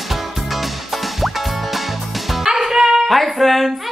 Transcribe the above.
Hi friends.